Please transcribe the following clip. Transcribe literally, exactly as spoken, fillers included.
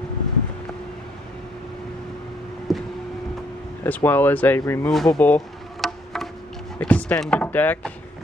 As well as a removable extended deck.